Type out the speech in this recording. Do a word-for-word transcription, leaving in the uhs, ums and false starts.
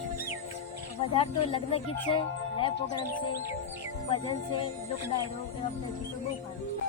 વધારે તો લગ્ન ગીત છે, લાઈવ પ્રોગ્રામ છે, ભજન છે, લોક ડાયરો, એવા બધા ગીતો બહુ ફાવે.